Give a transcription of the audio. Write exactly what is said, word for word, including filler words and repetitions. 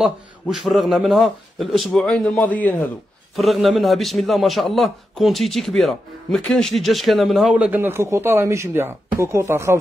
واش فرغنا منها الاسبوعين الماضيين هذو، فرغنا منها بسم الله ما شاء الله quantité كبيرة، ما كانش اللي جاش كان منها ولا قلنا الكوكوطه راه ماشي مليحة. كوكوطه.